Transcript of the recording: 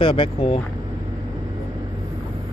ตอร์แบ็คโฮ